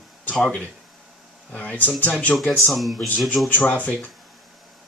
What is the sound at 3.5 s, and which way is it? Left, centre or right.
Speech, left.